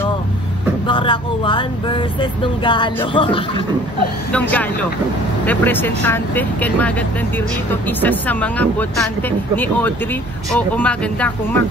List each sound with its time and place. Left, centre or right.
0.8 s speech: centre
4.3 s speech: centre
8.0 s speech: centre